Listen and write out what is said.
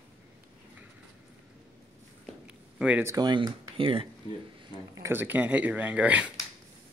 Wait, it's going here. Yeah. Because it can't hit your Vanguard.